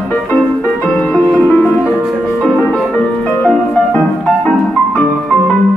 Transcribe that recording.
(no speech)